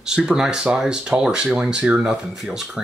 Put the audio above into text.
Super nice size, taller ceilings here, nothing feels cramped.